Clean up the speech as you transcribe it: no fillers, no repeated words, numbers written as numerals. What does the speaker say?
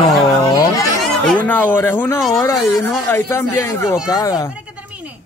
No, una hora es una hora y no, ahí están bien equivocadas. Espere que termine.